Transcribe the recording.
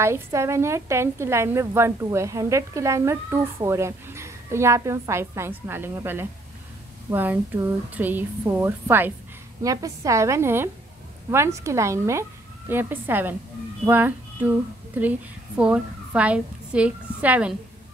5 7 है, 10 की लाइन में 1 2 है, 100 की लाइन में 2 4 है। तो यहाँ पे हम 5 लाइन्स बना लेंगे पहले, 1 2 3 4 5। यहाँ पे 7 है वंस की लाइन में, तो यहाँ पे 7, 1 2 3 4 5 6 7।